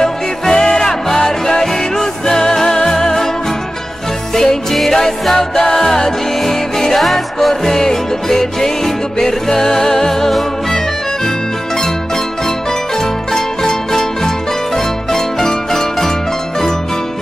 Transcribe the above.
Viver amarga ilusão. Sentirás saudade, virás correndo pedindo perdão.